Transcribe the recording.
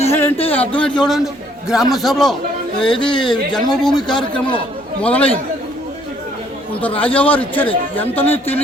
అంటే అర్థమైంది చూడండి. గ్రామ సభలో ఏది జన్మభూమి కార్యక్రమంలో మొదలైంది. కొంత రాజావారు ఇచ్చారు, ఎంతనే.